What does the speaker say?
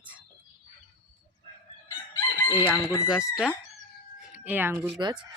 এই আঙ্গুর গাছটা, এই আঙ্গুর গাছ।